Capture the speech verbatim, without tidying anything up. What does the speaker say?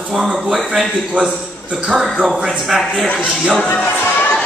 Former boyfriend because the current girlfriend's back there because she yelled at us.